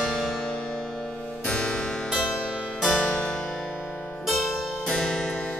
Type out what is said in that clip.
(no speech)